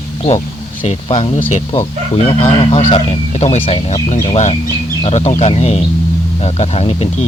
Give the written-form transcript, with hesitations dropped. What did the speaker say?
พวกเศษฟางหรือเศษพวกปุ๋ยมะพร้าวมะพร้าวสับเนี่ยไม่ต้องไปใส่นะครับ เนื่องจากว่าเราต้องการให้ กระถางนี้เป็นที่